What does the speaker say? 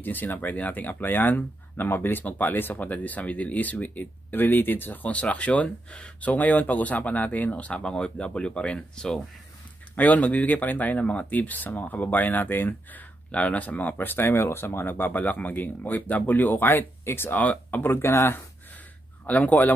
Agency na pwede nating applyan na mabilis magpaalis sa punta dito sa Middle East related sa construction. So ngayon, pag-usapan natin, usapang OFW pa rin. So ngayon, magbibigay pa rin tayo ng mga tips sa mga kababayan natin, lalo na sa mga first timer o sa mga nagbabalak maging OFW o kahit ex-abroad ka na. Alam ko, alam.